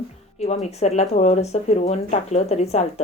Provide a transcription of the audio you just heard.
किंवा मिक्सरला थोडंसं फिरवून टाकलं तरी चालतं.